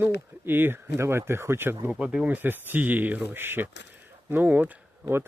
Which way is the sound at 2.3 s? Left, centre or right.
Right.